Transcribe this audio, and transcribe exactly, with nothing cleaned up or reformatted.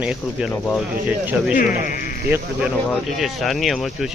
એક રૂપિયાનો ભાવ થયો છે. છવ્વીસો ને એક રૂપિયાનો ભાવ થયો છે. સાનિયા મરચું છે.